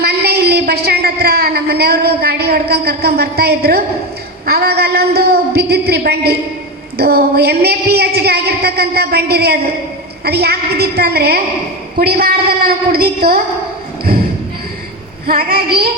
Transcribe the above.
ಮೊನ್ನೆ ಇಲ್ಲಿ bus stand ಹತ್ರ ನಮ್ಮ ಮನೆಯವರು ಗಾಡಿ ಹೊಡ್ಕೊಂಡು ಕರ್ಕೊಂಡ್ ಬರ್ತಾ ಇದ್ರು. ಆವಾಗ ಅಲ್ಲೊಂದು ಬಿದ್ದಿತ್ರಿ ಬಂಡಿ, MA PhD ಆಗಿರ್ತಕ್ಕಂಥ ಬಂಡಿ ರೀ ಅದು. ಅದು ಯಾಕೆ ಬಿದ್ದಿತ್ತಂದರೆ ಕುಡಿಬಾರ್ದಲ್ಲ ಕುಡ್ದಿತ್ತು. ಹಾಗಾಗಿ.